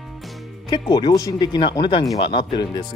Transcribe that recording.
結構良心的なお値段にはなってるんです。